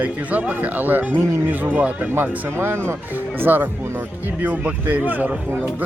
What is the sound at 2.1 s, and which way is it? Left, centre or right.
Speech, right.